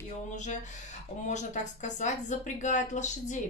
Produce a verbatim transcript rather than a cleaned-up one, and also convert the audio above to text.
И он уже, можно так сказать, запрягает лошадей.